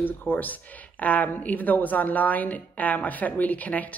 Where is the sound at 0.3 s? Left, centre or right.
Left.